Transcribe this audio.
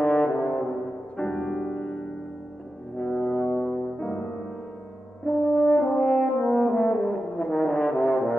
(no speech)